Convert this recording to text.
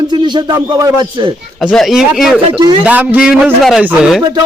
জিনিসের দাম কমায় পাচ্ছে। আচ্ছা, দাম কি ইউনুস বাড়াইছে?